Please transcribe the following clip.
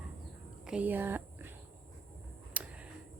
Kaya.